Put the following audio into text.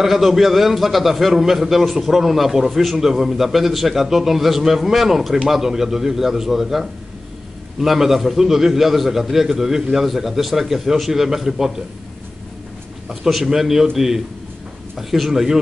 Έργα τα οποία δεν θα καταφέρουν μέχρι τέλος του χρόνου να απορροφήσουν το 75% των δεσμευμένων χρημάτων για το 2012, να μεταφερθούν το 2013 και το 2014 και Θεός είδε μέχρι πότε. Αυτό σημαίνει ότι αρχίζουν να γίνονται.